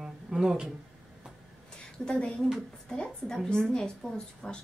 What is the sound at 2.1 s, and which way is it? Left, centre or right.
A woman's voice, left.